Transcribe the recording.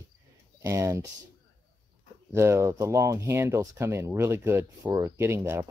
And the long handles come in really good for getting that.